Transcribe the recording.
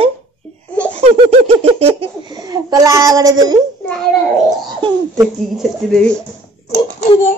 ଲାଳ ଗଡ଼େଇ ଦେବି, ଟେକିକି ଛେଚି ଦେବି।